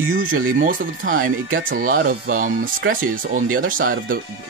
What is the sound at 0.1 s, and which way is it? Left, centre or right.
Speech, right.